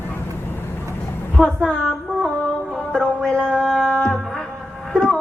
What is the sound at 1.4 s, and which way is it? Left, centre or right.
Speech, centre.